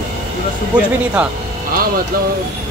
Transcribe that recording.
कुछ भी नहीं था। हाँ मतलब।